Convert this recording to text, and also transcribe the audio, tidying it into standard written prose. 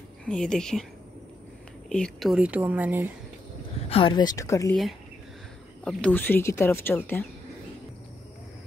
ये देखिए, एक तोरी तो मैंने हार्वेस्ट कर लिया है, अब दूसरी की तरफ चलते हैं।